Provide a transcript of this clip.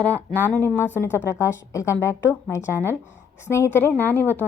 ನಾನು ನಿಮ್ಮ Sunita Prakash. Welcome back to my channel. ಸ್ನೇಹಿತರೆ, ನಾನಿವತ್ತು